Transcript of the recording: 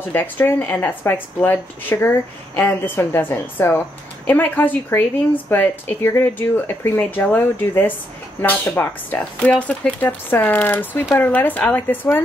Maltodextrin, and that spikes blood sugar, and this one doesn't. So it might cause you cravings, but if you're gonna do a pre-made Jello, do this, not the box stuff. We also picked up some sweet butter lettuce. I like this one.